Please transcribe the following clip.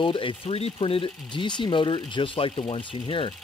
Build a 3D printed DC motor just like the one seen here.